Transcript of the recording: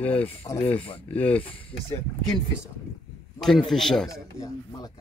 Yes. It's a kingfisher. Kingfisher. Yeah, Malachi.